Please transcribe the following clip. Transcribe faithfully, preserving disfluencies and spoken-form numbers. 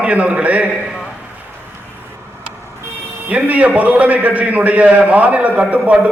அவர்களே, இந்திய பொதுவுடைமை கட்சியினுடைய மாநில கட்டுப்பாட்டு.